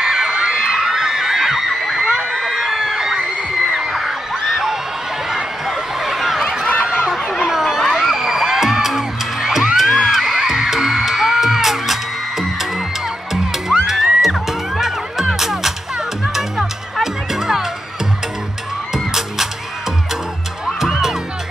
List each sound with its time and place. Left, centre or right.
0.0 s crowd: centre
0.6 s children shouting: centre
2.4 s crowd: centre
3.8 s a sound: centre
6.8 s crowd: centre
7.8 s music: centre
18.9 s music: centre